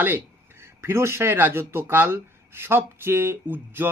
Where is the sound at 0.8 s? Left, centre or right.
Right.